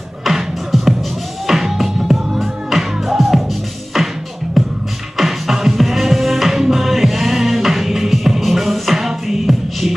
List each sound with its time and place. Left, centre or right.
0.2 s music: centre
4.6 s music: centre